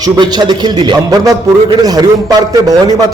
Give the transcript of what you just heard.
शुभेच्छा देखील दिल्या. अंबरनाथ पूर्वेकडील हरिओम पार्क ते भवानी माता.